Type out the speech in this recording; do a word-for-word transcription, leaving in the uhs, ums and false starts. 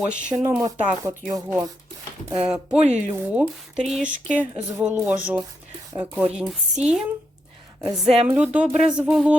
Розчином отак от його полю трішки, зволожу корінці, землю добре зволожу.